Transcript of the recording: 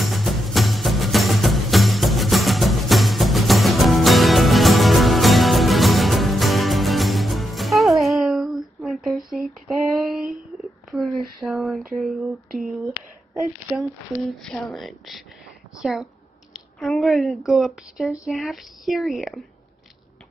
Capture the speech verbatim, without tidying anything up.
Hello, I'm Thursday today for the challenge I will do a junk food challenge. So I'm going to go upstairs and have cereal.